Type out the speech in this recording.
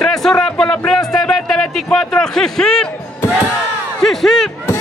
Tres hurra por los Prioste 2024. ¡Jiji! ¡Jiji!